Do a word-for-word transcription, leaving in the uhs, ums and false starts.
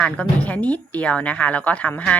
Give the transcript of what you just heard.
ก็มีแค่นิดเดียวนะคะ แล้วก็ทำให้